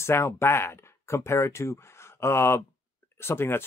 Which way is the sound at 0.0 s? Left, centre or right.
Left.